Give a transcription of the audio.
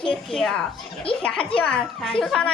이게 하지만 신선한.